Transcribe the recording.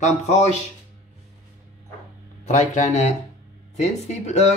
Dann brauche ich drei kleine Zehenzwiebeln,